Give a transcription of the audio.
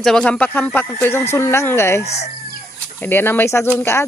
Sa maghampak-hampak ito isang sundang, guys. Kaya na may sazon ka.